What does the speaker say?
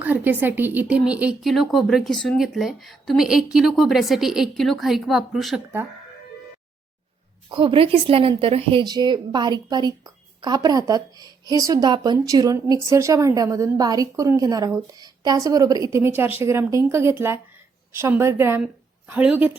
खारकेसाठी इथे मी 1 किलो खोबरं खिसून घेतलं आहे. तुम्ही 1 किलो खोबऱ्यासाठी 1 किलो खारीक वापरू शकता. खोबरं खिसल्यानंतर हे जे बारीक बारीक काप राहतात, हे सुद्धा आपण चिरून मिक्सरच्या भांड्यामधून बारीक करून घेणार आहोत. त्याचबरोबर इथे मी 400 ग्रॅम डिंक घेतला, 100 ग्रॅम हळीव घेतला.